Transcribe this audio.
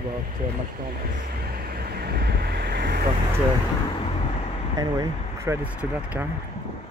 About McDonald's. But anyway, credits to that guy.